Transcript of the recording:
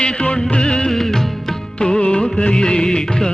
கொண்டு தோகையை.